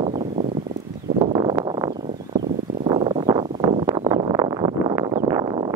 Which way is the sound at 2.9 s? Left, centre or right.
Centre.